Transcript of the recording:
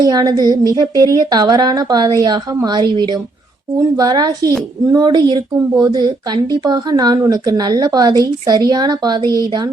பாதையானது மிகப்பெரிய தவறான பாதையாக மாறிவிடும். உன் வராகி உன்னோடு இருக்கும்போது கண்டிப்பாக நான் உனக்கு நல்ல பாதை, சரியான பாதையை தான்.